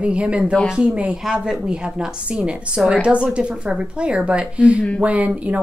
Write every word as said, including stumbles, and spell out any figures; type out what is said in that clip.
Him, and though Yeah. he may have it, we have not seen it. So Correct. It does look different for every player, but Mm-hmm. when, you know,